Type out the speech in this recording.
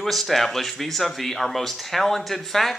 Establish vis-a-vis our most talented faculty.